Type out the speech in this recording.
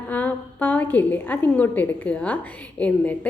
ആ പാവയ്ക്കയില്ലേ അതിങ്ങോട്ട് എടുക്കുക. എന്നിട്ട്